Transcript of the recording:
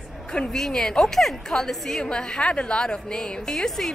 Convenient. Oakland Coliseum had a lot of names. It used to